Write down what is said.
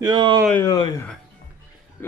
Jaj, jaj, jaj.